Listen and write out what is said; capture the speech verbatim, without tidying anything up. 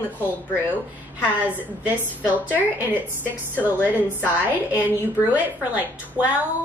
The cold brew has this filter and it sticks to the lid inside, and you brew it for like twelve.